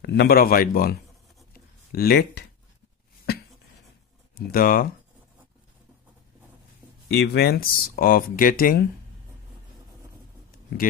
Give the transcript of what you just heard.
Number of white ball. Let the events of getting